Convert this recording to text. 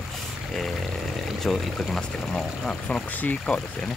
一応言っときますけども、その串川ですよね。